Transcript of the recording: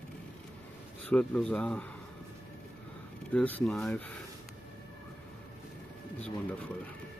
Svetoza, this knife is wonderful.